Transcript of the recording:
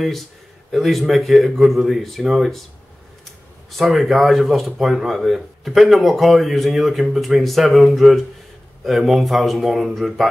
At least make it a good release, you know. It's sorry guys, you've lost a point right there. Depending on what coil you're using, you're looking between 700 and 1100 back.